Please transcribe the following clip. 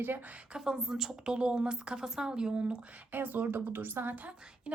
Kafanızın çok dolu olması, kafasal yoğunluk en zoru da budur zaten. Yine.